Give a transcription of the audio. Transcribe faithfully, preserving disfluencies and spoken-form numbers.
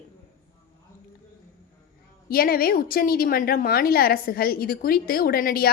எனவே உச்சநீதிமன்றம் மாநில அரசுகள் இது குறித்து உடனடியாக.